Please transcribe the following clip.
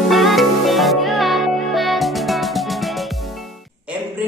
Embre.